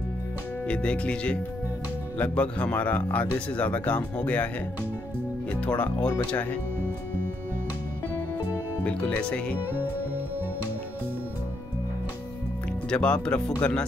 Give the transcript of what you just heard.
ये देख लीजिए, लगभग हमारा आधे से ज़्यादा काम हो गया है। ये थोड़ा और बचा है, बिल्कुल ऐसे ही। जब आप रफू करना